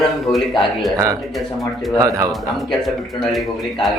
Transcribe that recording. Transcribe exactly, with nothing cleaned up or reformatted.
ಹೋಗ್ಲಿಕ್ಕೆ ಆಗಿಲ್ಲ. ಹಾ. ಕೆಲಸ ಮಾಡ್ತಿರುವ ಹೌದು, ಹೌದು. ನಮ್ಮ ಕೆಲಸ ಬಿಟ್ಕೊಂಡು ಅಲ್ಲಿಗೆ ಹೋಗ್ಲಿಕ್ಕೆ.